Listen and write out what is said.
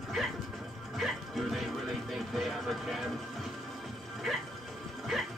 Do they really think they have a chance?